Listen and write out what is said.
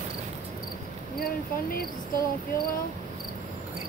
You having fun, Meebs? You still don't feel well?